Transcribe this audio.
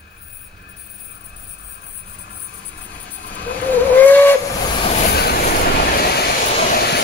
(no speech)